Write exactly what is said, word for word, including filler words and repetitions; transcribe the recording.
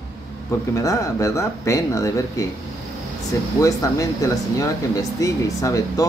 Porque me da, ¿verdad?, pena de ver que supuestamente la señora que investiga y sabe todo.